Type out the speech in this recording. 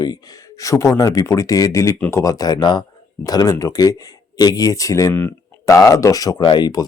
সুপর্ণার বিপরীতে দিলীপ মুখোপাধ্যায় না ধর্মেন্দ্রকে এগিয়েছিলেন তা দর্শকরাই বলতে।